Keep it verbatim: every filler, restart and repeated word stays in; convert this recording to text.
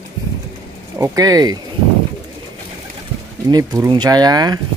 Oke, ini burung saya.